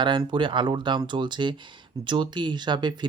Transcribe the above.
নারায়ণপুরে আলুর দাম চলছে জ্যোতি হিসাবে।